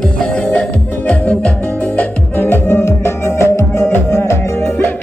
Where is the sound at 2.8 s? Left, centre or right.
Left.